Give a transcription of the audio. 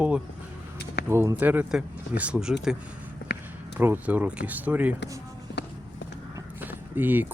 Волонтерити і служити, проводити уроки історії. І